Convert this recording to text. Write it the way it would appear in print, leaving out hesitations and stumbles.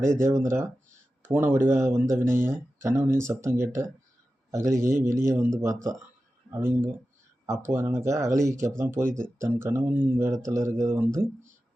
அடே தேவேந்திரா, பூனை வடிவாக வந்த வினையை கணவனின் சத்தம் கேட்ட அகலிகையை வெளியே வந்து பார்த்தா அப்படிங்கும். அப்போது என்னன்னாக்கா அகலிகைக்கு அப்போ தான் புரியுது, தன் கணவன் வேடத்தில் இருக்கிறது வந்து.